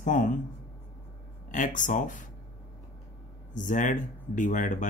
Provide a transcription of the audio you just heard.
Form x of z divide by.